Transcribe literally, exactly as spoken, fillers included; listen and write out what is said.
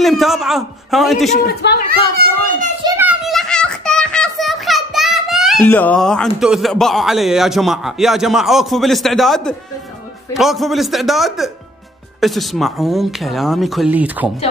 اللي متابعه. ها انت شو؟ تباوع كرتون. شنو أنا راح أختي راح اصير خدامه؟ لا أنتم باعوا علي يا جماعة، يا جماعة اوقفوا بالاستعداد، اوقفوا بالاستعداد، تسمعون كلامي كليتكم.